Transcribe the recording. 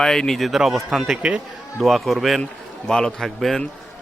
নিজেদের অবস্থান থেকে দোয়া করবেন, ভালো থাকবেন।